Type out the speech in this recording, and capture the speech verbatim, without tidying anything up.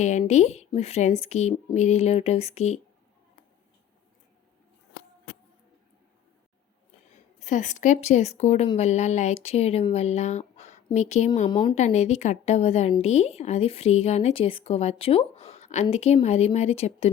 చేయండి మీ ఫ్రెండ్స్కి, మీ రిలేటివ్స్కి. సబ్స్క్రైబ్ చేసుకోవడం వల్ల, లైక్ చేయడం వల్ల మీకేం అమౌంట్ అనేది కట్ అవ్వదండి, అది ఫ్రీగానే చేసుకోవచ్చు. అందుకే మరీ మరీ చెప్తున్నా.